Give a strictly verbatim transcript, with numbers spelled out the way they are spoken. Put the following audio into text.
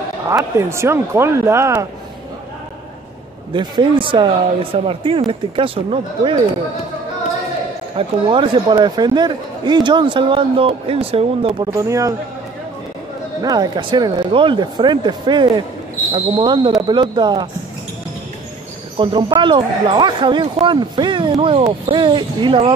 Atención con la defensa de San Martín, en este caso no puede acomodarse para defender. Y John salvando en segunda oportunidad. Nada que hacer en el gol, de frente Fede acomodando la pelota contra un palo, la baja bien Juan, Fede de nuevo, Fede y la va.